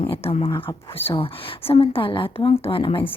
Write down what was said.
Ito, mga kapuso. Samantala, tuwang-tuwa naman si